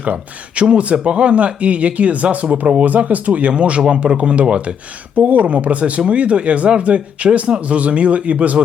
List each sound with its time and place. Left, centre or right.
0.0 s speech: right
0.6 s speech: right
5.1 s speech: right